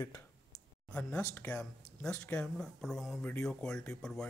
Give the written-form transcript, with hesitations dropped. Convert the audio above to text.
A Nest Cam. Nest Cam video quality provide.